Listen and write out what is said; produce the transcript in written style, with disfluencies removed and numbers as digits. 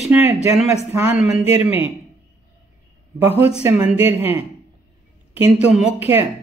कृष्ण जन्मस्थान मंदिर में बहुत से मंदिर हैं, किंतु मुख्य।